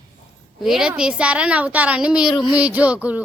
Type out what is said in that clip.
Video తీసారా నవ్వుతారండి మీరు మీ జోకులు.